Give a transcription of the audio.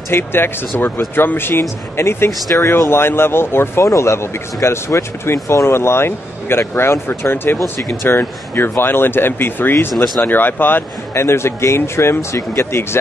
Tape decks, this will work with drum machines, anything stereo line level or phono level, because you've got a switch between phono and line. You've got a ground for turntables, so you can turn your vinyl into MP3s and listen on your iPod, and there's a gain trim, so you can get the exact